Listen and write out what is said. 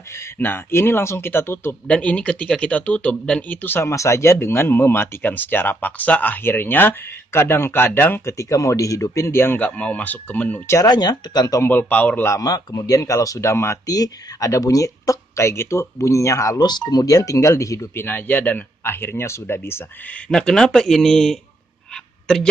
Nah, ini langsung kita tutup, dan ini ketika kita tutup, dan itu sama saja dengan mematikan secara paksa. Akhirnya kadang-kadang ketika mau dihidupin dia nggak mau masuk ke menu. Caranya tekan tombol power lama, kemudian kalau sudah mati ada bunyi tek kayak gitu, bunyinya halus, kemudian tinggal dihidupin aja dan akhirnya sudah bisa. Nah, kenapa ini terjadi?